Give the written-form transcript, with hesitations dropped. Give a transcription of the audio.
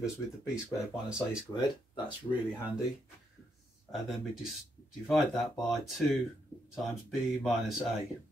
Us with the b squared minus a squared. That's really handy. And then we just divide that by 2 times b minus a.